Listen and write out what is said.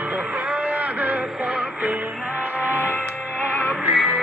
وصادقت.